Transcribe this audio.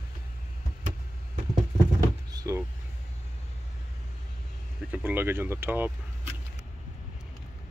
So we can put luggage on the top.